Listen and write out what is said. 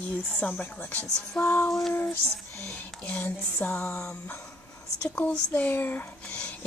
Use some Recollections flowers and some stickles there.